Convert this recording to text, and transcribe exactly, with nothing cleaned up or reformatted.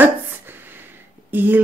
Ili.